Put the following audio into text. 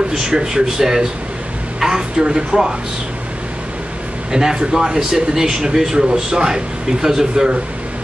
The scripture says after the cross. And after God has set the nation of Israel aside because of their